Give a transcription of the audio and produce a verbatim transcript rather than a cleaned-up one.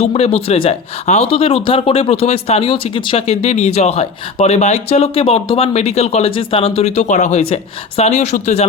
দুমড়ে মুচড়ে যায়। আহতদের উদ্ধার করে প্রথমে স্থানীয় চিকিৎসা কেন্দ্রে নিয়ে যাওয়া হয়, পরে বাইক চালককে বর্ধমান মেডিকেল কলেজে স্থানান্তরিত করা হয়েছে। স্থানীয় সূত্রে জানা।